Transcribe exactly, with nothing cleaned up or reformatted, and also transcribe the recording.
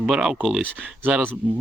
Збирав колись. Зараз.